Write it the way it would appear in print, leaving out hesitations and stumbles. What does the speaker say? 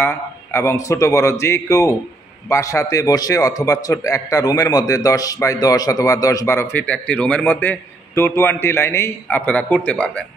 এবং ছোট বড় যে কেউ বাসাতে বসে অথবা ছোট একটা রুমের মধ্যে 10 বাই 10 অথবা 10-12 ফিট একটি রুমের মধ্যে 220 লাইনেই আপনারা করতে পারবেন।